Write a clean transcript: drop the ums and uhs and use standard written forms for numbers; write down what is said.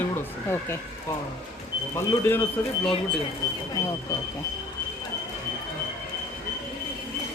కూడా వస్తుంది. పళ్ళు డిజైన్ వస్తుంది, బ్లౌజ్ కూడా డిజైన్ వస్తుంది. Okay okay.